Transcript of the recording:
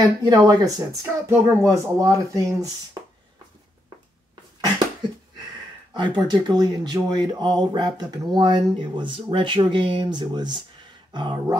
And, you know, like I said, Scott Pilgrim was a lot of things I particularly enjoyed, all wrapped up in one. It was retro games. It was